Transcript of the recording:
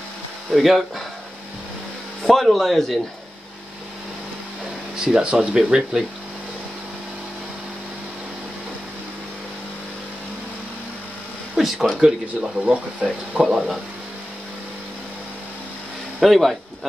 There we go. Final layers in. See, that side's a bit ripply, which is quite good. It gives it like a rock effect. Quite like that. Anyway,